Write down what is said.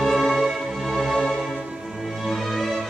(no speech)